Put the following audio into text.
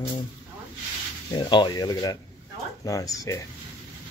That one? Yeah. Oh yeah, look at that. That one? Nice, yeah.